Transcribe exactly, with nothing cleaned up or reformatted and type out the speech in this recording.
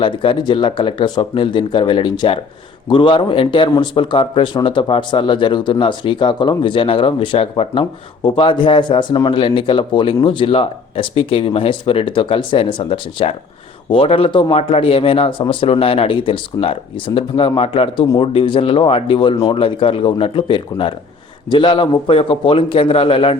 అధికారి జిల్లా కలెక్టర్ స్వప్నిల్ దినకర్ వెల్లడించారు. గురువారం ఎన్టీఆర్ మున్సిపల్ కార్పొరేషన్ ఉన్నత పాఠశాలలో జరుగుతున్న శ్రీకాకుళం, విజయనగరం, విశాఖపట్నం ఉపాధ్యాయ శాసనమండలి ఎన్నికల పోలింగ్ను జిల్లా ఎస్పీ కేవీ మహేశ్వరరెడ్డితో కలిసి ఆయన సందర్శించారు. ఓటర్లతో మాట్లాడి ఏమైనా సమస్యలున్నాయని అడిగి తెలుసుకున్నారు. ఈ సందర్భంగా మాట్లాడుతూ మూడు డివిజన్లలో ఆర్డీఓలు నోడల్ అధికారులుగా ఉన్నట్లు పేర్కొన్నారు. జిల్లాలో ముప్పై ఒక్క పోలింగ్ కేంద్రాల్లో ఎలాంటి